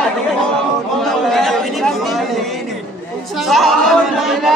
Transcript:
Unsaon.